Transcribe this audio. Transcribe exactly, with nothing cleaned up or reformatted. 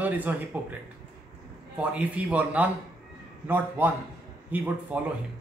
Is a hypocrite, for if he were none, not one, he would follow him.